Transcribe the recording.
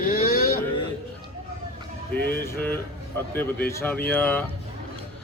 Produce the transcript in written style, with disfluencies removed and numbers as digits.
دیش اتے ودیشاں دیاں۔